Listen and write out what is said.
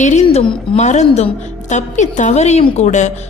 தெரிந்தும் மறந்தும் தப்பி தவறியும் கூட.